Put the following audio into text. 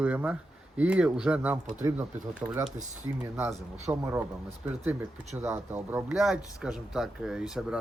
І вже нам потрібно підготовляти сім'ї на зиму. Що ми робимо? Перед тим, як починати обробляти, скажімо так, і збирати.